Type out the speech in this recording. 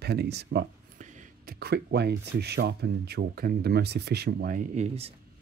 Pennies. Right. The quick way to sharpen chalk and the most efficient way is